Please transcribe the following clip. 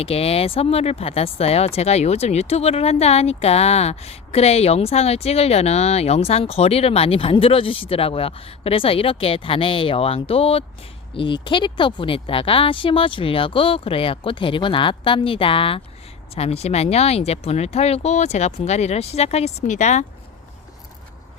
에게 선물을 받았어요. 제가 요즘 유튜브를 한다 하니까 그래 영상을 찍으려는 영상 거리를 많이 만들어 주시더라고요. 그래서 이렇게 다네의 여왕도 이 캐릭터 분에다가 심어 주려고 그래갖고 데리고 나왔답니다. 잠시만요. 이제 분을 털고 제가 분갈이를 시작하겠습니다.